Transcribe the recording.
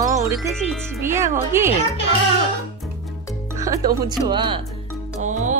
우리 태식이 집이야 거기? 너무 좋아.